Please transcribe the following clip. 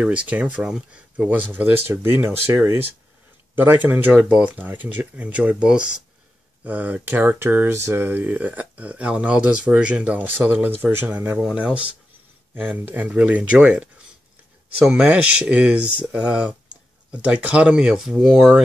Series came from. If it wasn't for this, there'd be no series. But I can enjoy both now. I can enjoy both characters, Alan Alda's version, Donald Sutherland's version, and everyone else, and really enjoy it. So MASH is a dichotomy of war.